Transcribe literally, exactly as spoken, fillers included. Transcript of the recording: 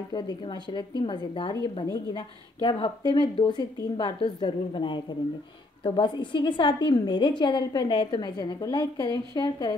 के और देखिए माशाल्लाह इतनी मज़ेदार ये बनेगी ना कि आप हफ्ते में दो से तीन बार तो ज़रूर बनाया करेंगे। तो बस इसी के साथ ही मेरे चैनल पर नए तो मेरे चैनल को लाइक करें, शेयर करें।